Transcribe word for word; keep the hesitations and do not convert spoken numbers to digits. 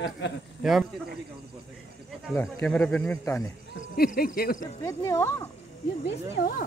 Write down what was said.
यहाँ ल camera pain पनि ताने। बेच्ने हो, यो बेच्ने हो।